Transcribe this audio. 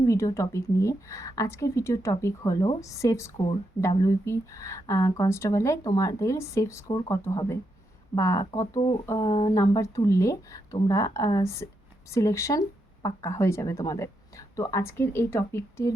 Video topic নিয়ে। আজকের video topic হলো safe score. WBP কনস্টেবলে তোমাদের সেফ স্কোর কত হবে বা কত নাম্বার তুললে তোমরা সিলেকশন পাক্কা হয়ে যাবে তোমাদের। তো আজকের এই টপিকটির।